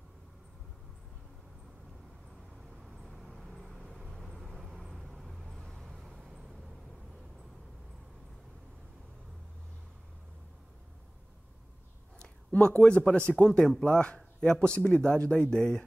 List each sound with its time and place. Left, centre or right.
2.8 s vehicle: centre
4.0 s vehicle: centre
12.2 s a sound: centre
12.8 s speech: centre